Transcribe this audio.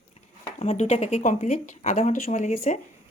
আমার দুটা কেকই কমপ্লিট, আধা ঘন্টা সময় লেগেছে।